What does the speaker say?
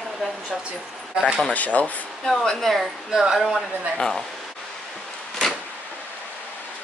On the bathroom shelf too. Back on the shelf? No, in there. No, I don't want it in there. Oh.